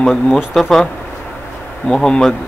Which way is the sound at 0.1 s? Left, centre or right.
Centre.